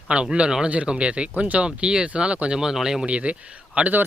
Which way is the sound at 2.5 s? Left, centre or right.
Centre.